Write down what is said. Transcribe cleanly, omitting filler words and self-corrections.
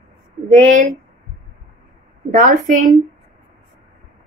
Whale, dolphin.